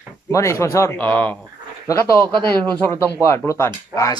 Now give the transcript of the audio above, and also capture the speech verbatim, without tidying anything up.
Mo ni sponsor. Oh. So kato kato yung sponsor itong kuan, pulutan. Ah,